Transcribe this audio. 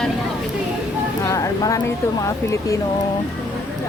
Marami dito mga Filipino.